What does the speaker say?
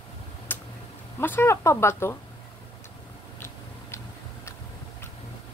Masarap pa ba to?